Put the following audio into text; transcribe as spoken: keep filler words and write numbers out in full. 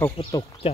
เขาก็ตกใจ